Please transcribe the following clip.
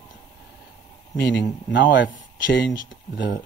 Meaning now I've changed the